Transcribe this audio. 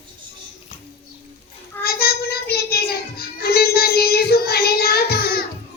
आज आपण आपल्या देशात आनंदाने आणि सुखाने राहत आहोत.